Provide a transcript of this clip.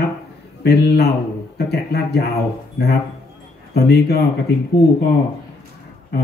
เป็นเหล่าตะแกะลาดยาวนะครับ ตอนนี้ก็กระทิงคู่ก็